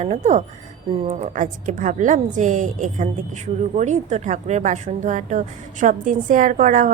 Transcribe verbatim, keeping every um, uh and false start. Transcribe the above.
জানো তো। আজকে ভাবলাম যে এখান থেকে শুরু করি। তো ঠাকুরের বাসন ধোয়াটা সব দিন শেয়ার করা হয়।